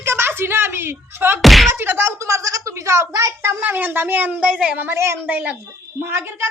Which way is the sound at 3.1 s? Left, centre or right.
Right.